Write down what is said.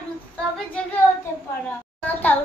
উৎসবে জেগে ওঠে পাড়া।